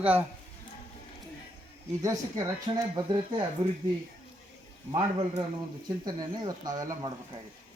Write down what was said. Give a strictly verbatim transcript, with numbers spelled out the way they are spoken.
ಈ ದೇಶಕ್ಕೆ ರಕ್ಷಣೆ, ಭದ್ರತೆ, ಅಭಿವೃದ್ಧಿ ಮಾಡಬಲ್ಲರು ಅನ್ನೋ ಒಂದು ಚಿಂತನೆಯನ್ನು ಇವತ್ತು ನಾವೆಲ್ಲ ಮಾಡಬೇಕಾಗಿದೆ.